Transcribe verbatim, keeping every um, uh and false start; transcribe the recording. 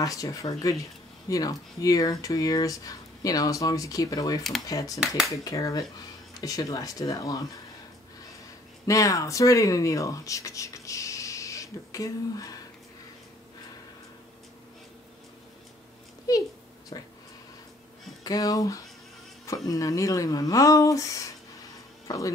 Last you for a good, you know, year, two years. You know, as long as you keep it away from pets and take good care of it, it should last you that long. Now, threading the needle. There we go. Sorry. There we go. Putting a needle in my mouth. Probably